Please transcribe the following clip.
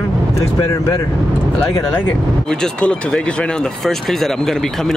It looks better and better. I like it, I like it. We just pulled up to Vegas right now, and the first place that I'm going to be coming